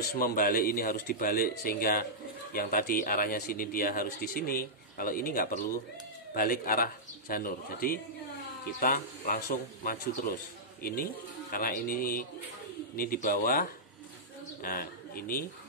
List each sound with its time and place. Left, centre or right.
0.1 s speech: left